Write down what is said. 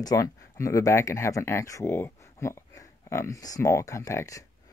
On the back and have an actual small compact.